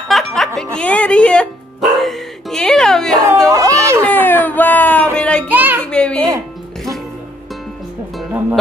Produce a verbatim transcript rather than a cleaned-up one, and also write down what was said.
ये रही है, ये रहा अभी तो। अरे वाह मेरा क्यूटी बेबी।